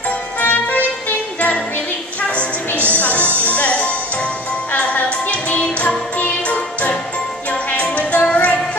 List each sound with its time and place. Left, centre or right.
0.4 s music: left
7.5 s jingle bell: left